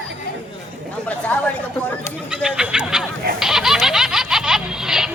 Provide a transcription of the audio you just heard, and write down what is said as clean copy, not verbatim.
நம்மள சாவடிக்க போறது சிரிக்குது அது.